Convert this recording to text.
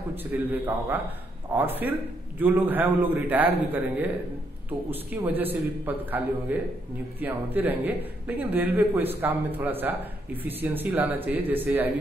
कुछ रेलवे का होगा। और फिर जो लोग हैं वो लोग रिटायर भी करेंगे तो उसकी वजह से भी पद खाली होंगे, नियुक्तियां होती रहेंगे। लेकिन रेलवे को इस काम में थोड़ा सा इफिशियंसी लाना चाहिए। जैसे